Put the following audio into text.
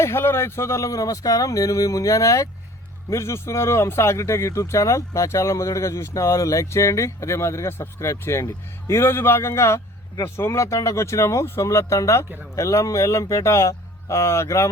Hello రైతు సోదరులకు నమస్కారం. నేను మీ మున్యా నాయక్. మీరు చూస్తున్నారు హంస agritech YouTube channel. నా ఛానల్ మొదటిగా చూసిన వాళ్ళు లైక్ చేయండి, అదే మాదిరిగా సబ్స్క్రైబ్ చేయండి. ఈ రోజు భాగంగా ఇక్కడ సోమల తండకు వచ్చినాము. సోమల తండ ఎల్లంపేట గ్రామం.